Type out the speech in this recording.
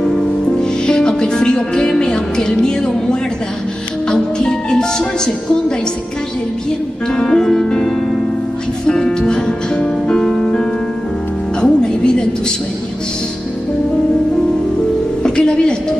Aunque el frío queme, aunque el miedo muerda, aunque el sol se esconda y se calle el viento, aún hay fuego en tu alma, aún hay vida en tus sueños. Porque la vida es tuya.